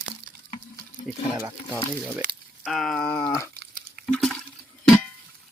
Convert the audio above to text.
এখানে রাখতে হবে এইভাবে।